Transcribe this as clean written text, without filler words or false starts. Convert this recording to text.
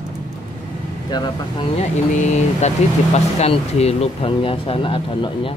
Cara pasangnya ini tadi dipaskan di lubangnya sana, ada noknya.